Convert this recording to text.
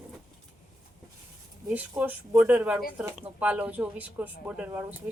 Viscous border વાળું સરસનું પાલવ. જો, viscous border વાળું છે.